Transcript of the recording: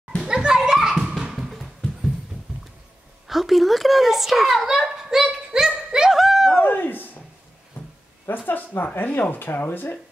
Look like that. Hopi, look at all this stuff. Look, look, look, look. Nice. That's not any old cow, is it?